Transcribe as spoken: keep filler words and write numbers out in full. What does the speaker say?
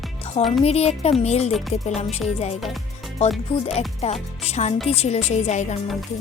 ধর্মেরই একটা মেল দেখতে পেলাম সেই জায়গায়। অদ্ভুত একটা শান্তি ছিল সেই জায়গার মধ্যে।